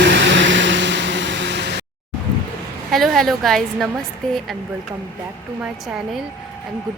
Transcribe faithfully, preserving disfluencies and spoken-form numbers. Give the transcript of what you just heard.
Hello hello guys, namaste and welcome back to my channel and good.